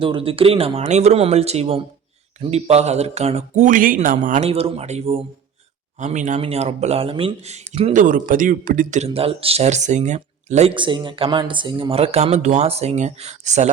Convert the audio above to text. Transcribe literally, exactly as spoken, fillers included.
இந்த ஒரு திக்ரை நாம் அனைவரும் அமல் செய்வோம். கண்டிப்பாக அதற்கான கூலியை நாம் அனைவரும் அடைவோம். ஆமீன் ஆமீன் யா ரப்பல் ஆலமீன். இந்த ஒரு பதிவு பிடித்திருந்தால் ஷேர் செய்யுங்க, லைக் செய்யுங்க, கமெண்ட் செய்யுங்க, மறக்காமல் துவா செய்யுங்க. சலாம்.